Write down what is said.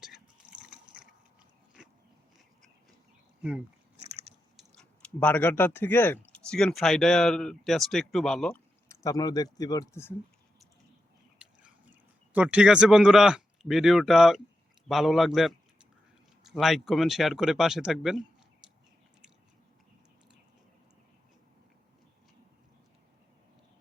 বার্গারটার থেকে chicken fritter টেস্টটা একটু ভালো, আপনারা দেখতেই পারতেছেন। তো ঠিক আছে বন্ধুরা, ভিডিওটা ভালো লাগলে like, comment, share করে পাশে থাকবেন।